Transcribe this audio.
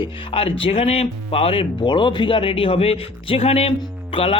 আর যেখানে পাওয়ারের বড় ফিগার রেডি হবে, যেখানে কালার।